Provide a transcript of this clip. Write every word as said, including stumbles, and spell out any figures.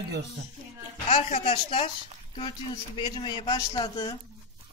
Görsün. Arkadaşlar, gördüğünüz gibi erimeye başladı.